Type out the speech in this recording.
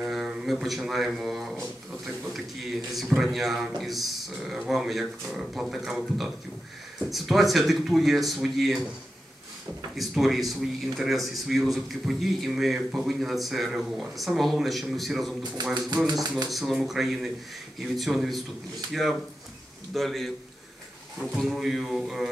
Ми починаємо от такі зібрання із вами, як платниками податків. Ситуація диктує свої історії, свої інтереси, свої розвитки подій, і ми повинні на це реагувати. Саме головне, що ми всі разом допомагаємо Збройним силам України і від цього не відступимось. Я далі пропоную.